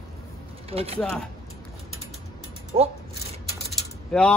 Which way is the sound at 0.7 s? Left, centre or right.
Right.